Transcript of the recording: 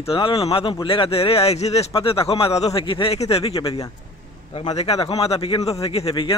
Των άλλων ομάδων που λέγατε ρε αεξίδες, πάτε τα χώματα δόθε κήθε, έχετε δίκιο, παιδιά. Πραγματικά τα χώματα πηγαίνουν δόθε κήθε, πηγαίνουν.